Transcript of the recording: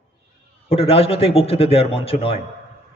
ওটা রাজনৈতিক বক্তৃতা দেওয়ার মঞ্চ নয়।